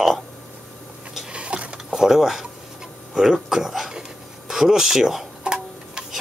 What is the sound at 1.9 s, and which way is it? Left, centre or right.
Speech, centre.